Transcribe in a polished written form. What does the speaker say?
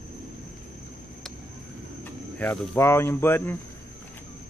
Have the volume button.